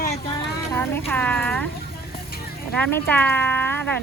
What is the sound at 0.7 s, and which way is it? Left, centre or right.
Speech, centre.